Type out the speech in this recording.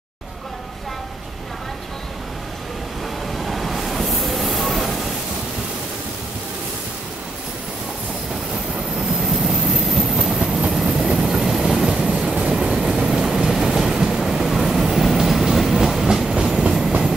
(no speech)